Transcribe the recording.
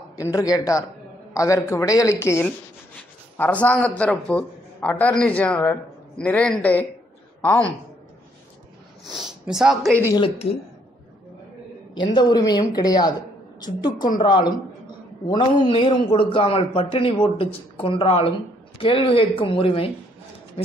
என்று கேட்டார். அதற்கு விடையளிக்கையில் அரசாங்கத் தரப்பு அட்டர்னி ஜெனரல் நிரேன் டே, ஆம், மிசாக் கைதிகளுக்கு எந்த உரிமையும் கிடையாது. சுட்டுக் கொன்றாலும் உணவும் நீரும் கொடுக்காமல் பட்டினி போட்டு கொன்றாலும் கேள்வி கேட்கும் உரிமை.